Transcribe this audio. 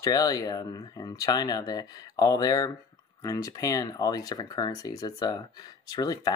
Australia and China, in Japan, all these different currencies. It's really fascinating.